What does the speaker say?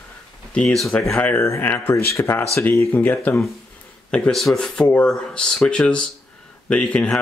These with like a higher amperage capacity, you can get them like this with 4 switches that you can